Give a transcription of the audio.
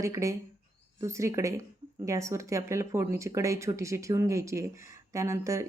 इकडे दुसरीकडे गॅसवरती आपल्याला फोडणीची कढई छोटीशी ठेवून घ्यायची आहे. त्यानंतर.